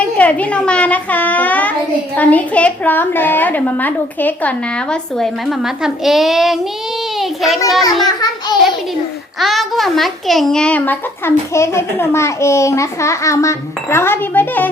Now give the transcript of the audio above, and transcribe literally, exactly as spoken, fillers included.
วันเกิดพี่โนมานะคะ ตอนนี้เค้กพร้อมแล้ว เดี๋ยวมาม่าดูเค้กก่อนนะว่าสวยไหมมาม่าทำเอง นี่เค้กก้อนนี้ ทำเอง Happy อ้าวก็มาม่าเก่งไงมาม่าก็ทำเค้กให้พี่โนมาเองนะคะ เอามาเรา Happy birthday.